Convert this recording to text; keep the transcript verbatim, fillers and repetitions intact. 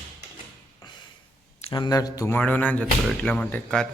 અંદર ધુમાડો ના જતો રહે એટલા માટે કાચ.